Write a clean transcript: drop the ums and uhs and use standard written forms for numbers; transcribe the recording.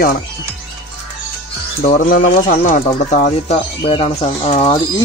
ആണ്. ഡോറെന്ന് നമ്മളെ സണ്ണാണ് കേട്ടോ. അവിടുത്തെ ആദ്യത്തെ ബേഡാണ് സൺ. ഈ.